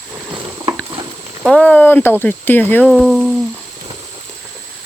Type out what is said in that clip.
Ô, tàu thì tiền hiểu.